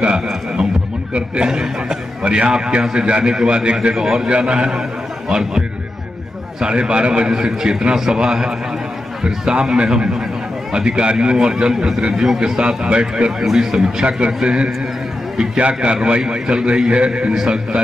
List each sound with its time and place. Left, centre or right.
1.1 s a man's voice: right
6.6 s a man's voice: right
13.5 s a man's voice: centre
14.0 s a man's voice: right
17.3 s a man's voice: centre